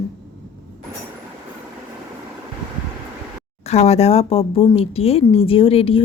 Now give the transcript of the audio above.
খাওয়া দাওয়া পর্ব মিটিয়ে নিজেও রেডি।